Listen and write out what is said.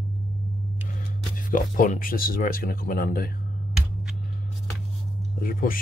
If you've got a punch, this is where it's going to come in handy. As you push